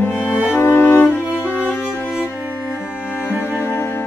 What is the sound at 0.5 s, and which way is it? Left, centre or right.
Cello, left.